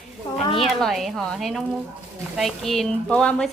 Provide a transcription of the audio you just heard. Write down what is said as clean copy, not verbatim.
อันนี้อร่อยห่อให้น้องมุกไปกิน เพราะว่าเมื่อ